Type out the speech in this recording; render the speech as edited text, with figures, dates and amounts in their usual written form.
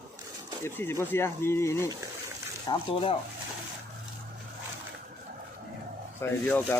เอฟซีสิบ่เสีย นี่ นี่ นี่ สามตัวแล้ว ใส่เดียวกัน